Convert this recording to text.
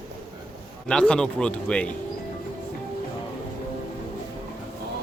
나카노 브로드웨이.